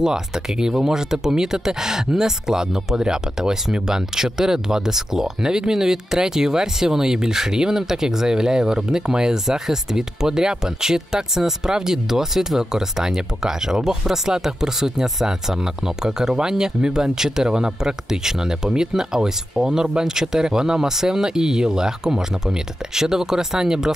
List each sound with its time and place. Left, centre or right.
0.6 s speech: right